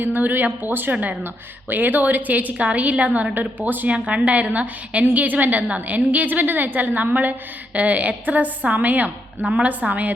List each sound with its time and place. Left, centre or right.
0.0 s a woman's voice: right
3.3 s a woman's voice: right
3.8 s a woman's voice: right